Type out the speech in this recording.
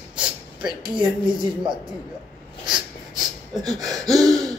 Per qui es mi dismatía.